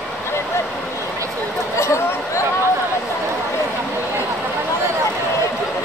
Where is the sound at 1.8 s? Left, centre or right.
Left.